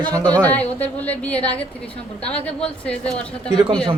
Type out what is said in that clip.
সন্দেহ হয়? নাই, ওদের বলে বিয়ের আগে থেকে সম্পর্ক। আমাকে বলছে যে ওর সাথে আমার কিরকম? বিয়ে।